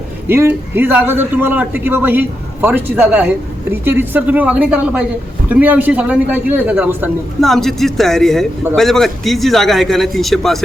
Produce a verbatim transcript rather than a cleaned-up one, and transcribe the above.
ही ही जागा जर तुम्हाला वाटते की बाबा ही फॉरेस्टची जागा आहे, तर हिची रीतसर तुम्ही मागणी करायला पाहिजे. तुम्ही याविषयी सगळ्यांनी काय केलं आहे का ग्रामस्थांनी? ना, आमची तीच तयारी आहे. बघा. पहिले बघा, ती जी जागा आहे का नाही तीनशे पासष्ट.